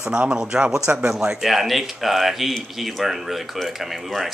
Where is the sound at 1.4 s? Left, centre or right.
Centre.